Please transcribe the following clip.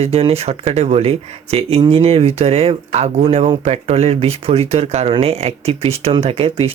জন্য শর্টকাটে বলি যে ইঞ্জিনের ভিতরে আগুন এবং পেট্রোলের বিস্ফোরিতর কারণে একটি পিস্টন থাকে।